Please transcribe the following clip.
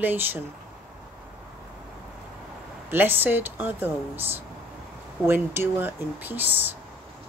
Blessed are those who endure in peace.